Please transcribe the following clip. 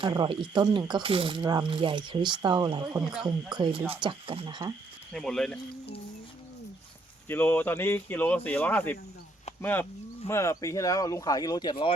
อร่อยอีกต้นหนึ่งก็คือลำไยคริสตัลหลายคนคงเคยรู้จักกันนะคะ นี่หมดเลยเนี่ย กิโลตอนนี้กิโล450เมื่อปีที่แล้วลุงขายกิโล700